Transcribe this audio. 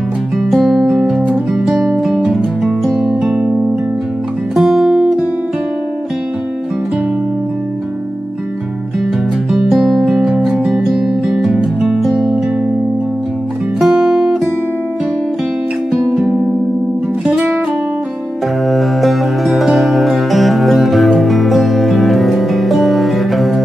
(no speech)